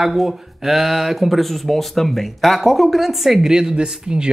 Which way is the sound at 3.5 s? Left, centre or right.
Centre.